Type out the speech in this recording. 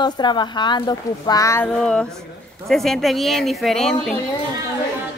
Trabajando, ocupados. Se siente bien diferente.